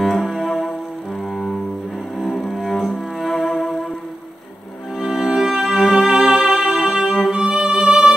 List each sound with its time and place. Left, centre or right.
0.0 s cello: centre
1.3 s music: centre
2.1 s cello: centre
5.0 s music: right
5.6 s music: centre
5.9 s music: centre